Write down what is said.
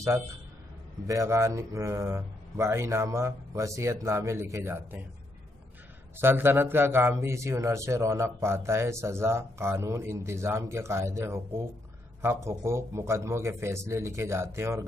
सक, बाईनामा, वसीयतनामे लिखे जाते हैं। सल्तनत का काम भी इसी हुनर से रौनक पाता है। सज़ा, कानून, इंतज़ाम के कायदे, हुकूक, हक हुकूक, मुकदमों के फ़ैसले लिखे जाते हैं और।